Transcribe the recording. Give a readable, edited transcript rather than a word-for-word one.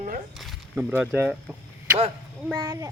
ನಮ್ಮ ರಾಜ.